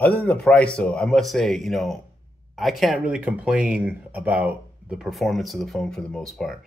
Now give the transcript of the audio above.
Other than the price though, I must say, you know, I can't really complain about the performance of the phone for the most part.